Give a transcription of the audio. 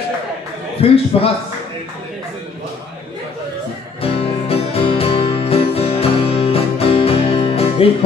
Viel Spaß! Ich